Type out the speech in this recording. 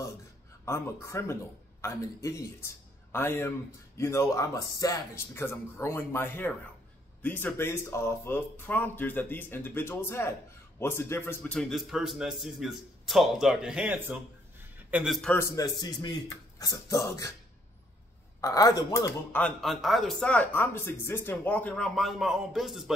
I'm a criminal. I'm an idiot. I am, you know, I'm a savage because I'm growing my hair out. These are based off of prompters that these individuals had. What's the difference between this person that sees me as tall, dark, and handsome, and this person that sees me as a thug? Either one of them, on either side, I'm just existing, walking around, minding my own business. But